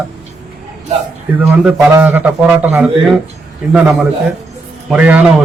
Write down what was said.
இது வந்து பல கட்ட போராட்டம் நடத்தியும் இன்னும் நம்மளுக்கு முறையான ஒரு